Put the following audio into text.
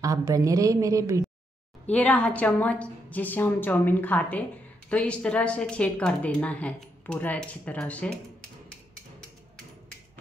आप बने रहिए मेरे वीडियो। ये रहा चम्मच जिससे हम चाउमीन खाते, तो इस तरह से छेद कर देना है पूरा अच्छी तरह से।